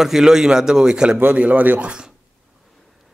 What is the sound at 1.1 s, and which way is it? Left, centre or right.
Speech, right.